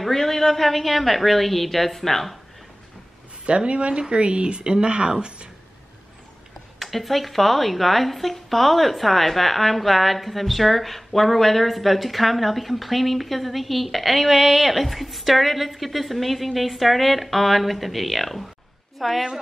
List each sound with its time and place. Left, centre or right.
0.1 s speech: centre
3.4 s speech: right
6.8 s speech: centre